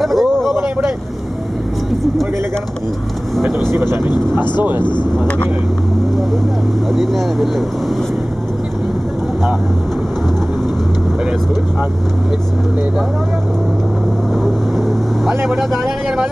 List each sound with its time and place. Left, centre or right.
0.0 s a sound: centre
0.6 s vehicle: right
6.9 s speech: centre
14.3 s vehicle: centre